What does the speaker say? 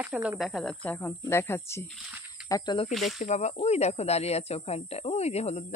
একটা লোক দেখা যাচ্ছে, এখন দেখাচ্ছি, একটা লোকই দেখতে পাবা। ওই দেখো দাঁড়িয়ে আছে ওখানটায়, ওই যে হলুদ।